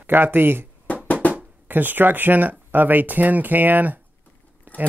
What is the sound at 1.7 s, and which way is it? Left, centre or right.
Speech, right.